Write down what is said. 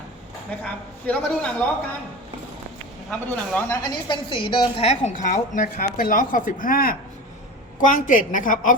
นะครับ เดี๋ยวเรามาดูหลังล้อกัน นะครับมาดูหลังล้อนะ อันนี้เป็นสีเดิมแท้ของเขานะครับ เป็นล้อขอบ 15 กว้าง 7 นะครับออฟ